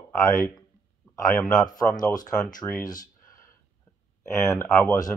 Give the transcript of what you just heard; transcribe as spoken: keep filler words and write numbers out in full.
I, I am not from those countries, and I wasn't.